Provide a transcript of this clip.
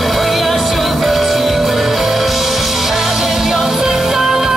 O Jasiu, wróci.